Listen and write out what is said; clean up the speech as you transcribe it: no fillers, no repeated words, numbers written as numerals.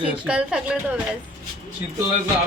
শীতকাল থাকলে তো ব্যাস। শীতকালে তো।